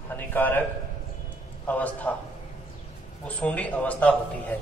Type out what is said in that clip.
हानिकारक अवस्था, वो सुंडी अवस्था होती है।